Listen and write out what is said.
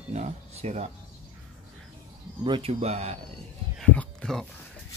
Na sira. Brought you by Macdo.